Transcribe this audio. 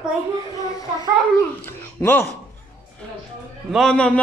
Pues yo quiero taparme. No. No, no, no.